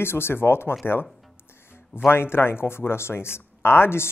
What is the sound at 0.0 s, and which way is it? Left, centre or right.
Speech, left.